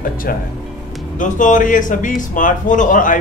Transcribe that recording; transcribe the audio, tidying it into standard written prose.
अच्छा है दोस्तों। और ये सभी स्मार्टफोन और